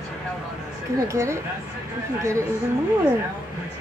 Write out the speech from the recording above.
Can I get it? I can get it even more.